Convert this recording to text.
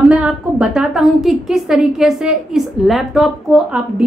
मैं आपको बताता हूं कि किस तरीके से इस लैपटॉप को आप